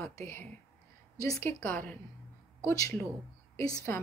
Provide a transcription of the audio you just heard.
आते हैं, जिसके कारण कुछ लोग इस।